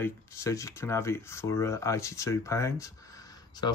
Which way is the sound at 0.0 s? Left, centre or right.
Centre.